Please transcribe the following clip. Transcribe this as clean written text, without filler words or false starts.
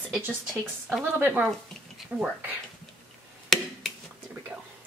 It just takes a little bit more work. There we go.